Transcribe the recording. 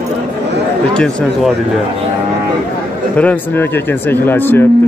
Ikkinchisini tug'adi deyilyapti. Birinchisini yoki ikkinchisini ikkilashyapti.